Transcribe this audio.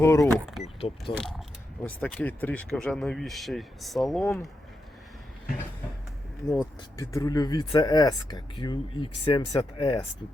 Року. Тобто ось такий трішки вже новіший салон. Ну, от підрульові це S, QX70S. Тут.